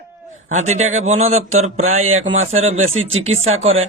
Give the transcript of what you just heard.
হাতিটাকে বন দপ্তর প্রায় এক মাসেরও বেশি চিকিৎসা করে।